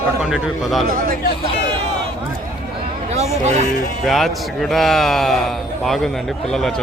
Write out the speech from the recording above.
పక్క ఉండేటివి పదాలు. సో ఈ బ్యాచ్ కూడా బాగుందండి పిల్లలు.